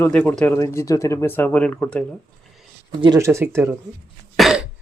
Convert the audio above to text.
ಒಂದೇ ಕೊಡ್ತಾ ಇರೋದು. ಇಂಜಿನ್ ಜೊತೆ ನಿಮಗೆ ಸಾಮಾನು ಏನು ಕೊಡ್ತಾ ಇಲ್ಲ, ಇಂಜಿನ್ ಅಷ್ಟೇ ಸಿಗ್ತಾ ಇರೋದು.